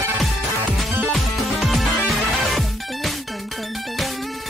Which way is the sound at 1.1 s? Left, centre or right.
Centre.